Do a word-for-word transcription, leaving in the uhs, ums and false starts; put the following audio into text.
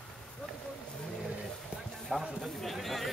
Πάνω στο τέτοιο.